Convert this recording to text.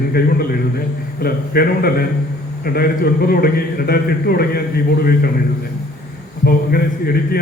കൈകൊണ്ടല്ല എഴുതുന്നത്, അല്ല പേന കൊണ്ടല്ല. ഞാൻ 2009 തുടങ്ങി, 2008 തുടങ്ങി ഞാൻ കീബോർഡ് ഉപയോഗിച്ചാണ് എഴുതുന്നത്. അപ്പോൾ അങ്ങനെ എഡിറ്റ് ചെയ്യാൻ.